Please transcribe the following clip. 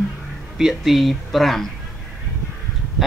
ពាក្យទី5។